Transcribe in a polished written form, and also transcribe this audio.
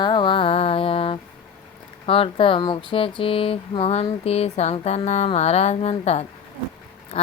वाया. अर्थ, मोक्षाची महती सांगताना महाराज म्हणतात.